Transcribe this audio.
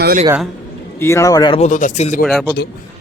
ಈಗ ಈ ನಡ ಓಡಾಡ್ಬೋದು, ದಸ್ತಿಲ್ದ ಓಡಾಡ್ಬೋದು.